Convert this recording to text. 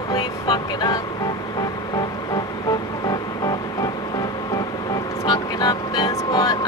Fuck it up. 'Cause fucking up is what